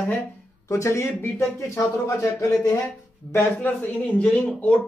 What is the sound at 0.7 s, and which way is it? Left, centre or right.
Speech, left.